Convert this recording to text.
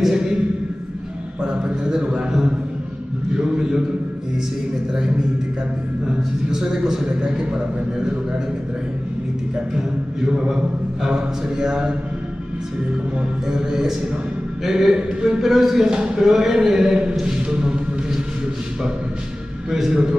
Dice aquí? Para aprender del lugar. Ajá. Y luego el otro. Y dice, y me traje mi tecate. Ah, sí. Yo soy de Cosoleacaque para aprender del lugar y me traje mi tecate. Ajá. Y luego abajo. Abajo sería como RS, ¿no? Pues, pero eso ya, pero R, entonces no tienes que preocuparte. Puede ser otro.